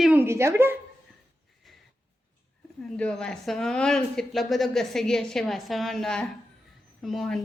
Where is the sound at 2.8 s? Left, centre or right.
Centre.